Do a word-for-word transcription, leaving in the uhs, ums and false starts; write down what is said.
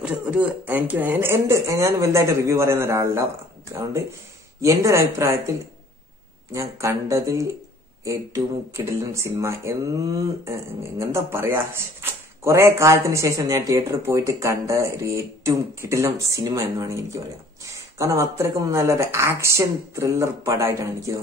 ഒരു ഒരു എനിക്ക് എന്റെ ഞാൻ വലുതായിട്ട് റിവ്യൂ പറയുന്ന ഒരാളല്ല. അതുകൊണ്ട് എന്റെ ഒരു അഭിപ്രായത്തിൽ ഞാൻ കണ്ടതിൽ ഏറ്റവും കിടിലൻ സിനിമ എന്ന് എന്താ പറയാ, കുറെ കാലത്തിന് ശേഷം ഞാൻ തിയേറ്ററിൽ പോയിട്ട് കണ്ട ഒരു ഏറ്റവും കിടിലം സിനിമ എന്ന് വേണമെങ്കിൽ എനിക്ക് പറയാം. കാരണം അത്രക്കും നല്ലൊരു ആക്ഷൻ ത്രില്ലർ പടമായിട്ടാണ് എനിക്ക് തോന്നുന്നത്.